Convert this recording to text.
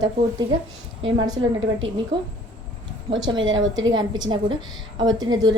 పూర్తిగా మీ మనసులో ఉన్నటువంటి మీకు కొంచెం ఏదైనా ఒత్తిడిగా అనిపించినా కూడా ఆ ఒత్తిడిని దూరం.